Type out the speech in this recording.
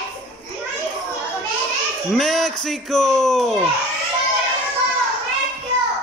Mexico.